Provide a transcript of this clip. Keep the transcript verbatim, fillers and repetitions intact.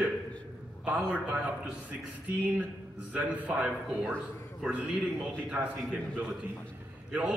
Powered by up to sixteen Zen five cores for leading multitasking capability. It also